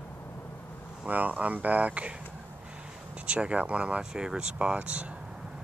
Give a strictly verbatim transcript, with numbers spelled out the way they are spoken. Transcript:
Well, I'm back to check out one of my favorite spots.